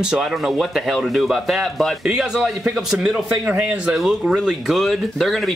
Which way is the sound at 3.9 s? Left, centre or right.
Centre.